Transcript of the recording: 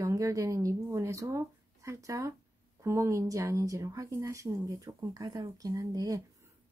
연결되는 이 부분에서 살짝 구멍인지 아닌지를 확인하시는 게 조금 까다롭긴 한데.